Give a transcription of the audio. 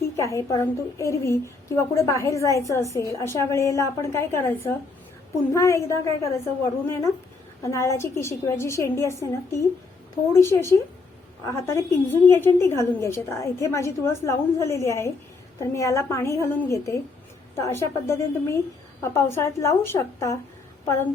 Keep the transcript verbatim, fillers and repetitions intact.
ठीक आहे, परंतु एरवी किंवा कुठे बाहेर जायचं असेल अशा वेळेला आपण काय करायचं, पुन्हा एकदा काय करायचं, वरून आहे ना नारळाची किशी किंवा जी शेंडी असते ना ती थोडीशी अशी हाताने पिंजून घ्यायची आणि ती घालून घ्यायची. तर इथे माझी तुळस लावून झालेली आहे, तर मी याला पाणी घालून घेते. तर अशा पद्धतीने तुम्ही पावसाळ्यात लावू शकता, परंतु.